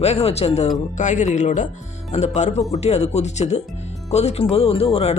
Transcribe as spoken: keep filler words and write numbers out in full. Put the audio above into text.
வேக வச்ச அந்த காய்கறிகளோட அந்த பருப்பை கொட்டி அது கொதிச்சது. கொதிக்கும்போது வந்து ஒரு.